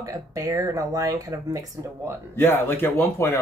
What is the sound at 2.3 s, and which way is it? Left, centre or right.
Speech, left.